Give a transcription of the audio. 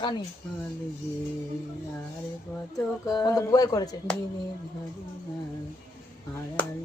আর কত বুয়াই করেছে। গিরিধারী না আড়াল।